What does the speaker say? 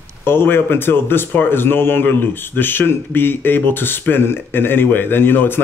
All the way up until this part is no longer loose. This shouldn't be able to spin in any way. Then you know it's